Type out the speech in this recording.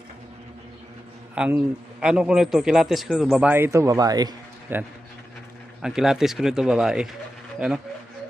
Ang ano ko nito, kilatis ko nito, babae ito, babae. Yan. Ang kilatis ko nito, babae. Ano?